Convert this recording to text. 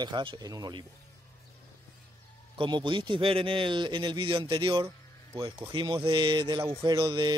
Abejas en un olivo. Como pudisteis ver en el vídeo anterior, pues cogimos del agujero.